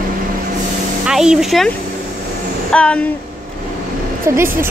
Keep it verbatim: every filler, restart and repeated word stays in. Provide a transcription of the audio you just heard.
At Evesham. Um, so this is